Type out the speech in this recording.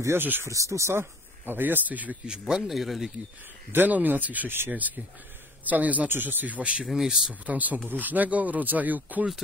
Wierzysz w Chrystusa, ale jesteś w jakiejś błędnej religii, denominacji chrześcijańskiej, wcale nie znaczy, że jesteś w właściwym miejscu, bo tam są różnego rodzaju kulty.